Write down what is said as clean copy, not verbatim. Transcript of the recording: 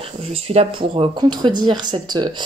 Je suis là pour contredire cette